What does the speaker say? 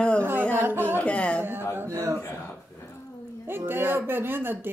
We hadn't been cab. Hadn't been cab, yeah. I think they all been in the.